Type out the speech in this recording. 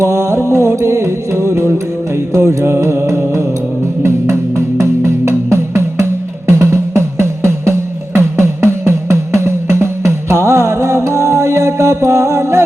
വാർമുടി ചുരുൾ കൈതൊഴ. ഹാരമായ കപാല.